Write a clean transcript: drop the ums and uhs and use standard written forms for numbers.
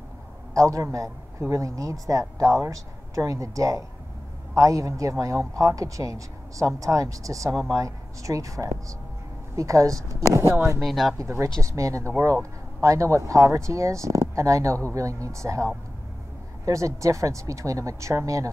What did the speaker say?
Elderman who really needs that dollars during the day. I even give my own pocket change sometimes to some of my street friends. Because even though I may not be the richest man in the world, I know what poverty is, and I know who really needs the help. There's a difference between a mature man of